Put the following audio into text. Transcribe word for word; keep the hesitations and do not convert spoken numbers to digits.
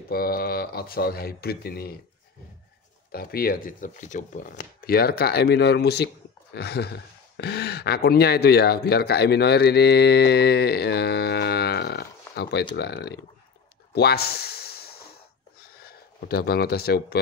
Tipe outsole hybrid ini. Tapi ya tetap dicoba. Biar K M Noir Musik akunnya itu ya, biar K M Noir ini eh, apa itulah ini, puas. Udah Bang Otas coba.